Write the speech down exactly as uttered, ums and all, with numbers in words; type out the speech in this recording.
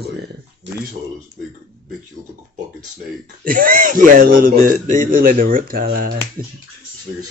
Like, these hoes make, make you look like a fucking snake. Yeah, a little bit. They look like the reptile eye. This nigga.